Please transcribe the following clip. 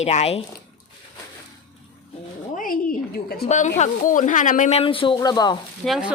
ได้ โอ้ย อยู่กัน เบิ่งผักกูดหั่นน่ะ แม่นมันสุกแล้วบ่ ยัง